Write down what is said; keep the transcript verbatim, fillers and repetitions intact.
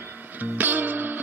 (no speech)